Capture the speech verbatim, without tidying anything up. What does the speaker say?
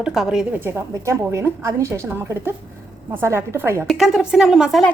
Cover ചെയ്ത് വെച്ചേക്കാം, വെക്കാൻ പോവുകയാണ്. അതിനുശേഷം നമുക്കെടുത്ത് മസാല ആക്കിയിട്ട് ഫ്രൈ ആക്കാം. ചിക്കൻ ത്രിപ്സിന് നമ്മൾ മസാല.